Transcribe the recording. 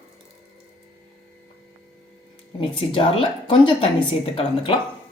Mixie ஜாரில் கொஞ்சம் தண்ணி சேர்த்து கலந்துக்கலாம்.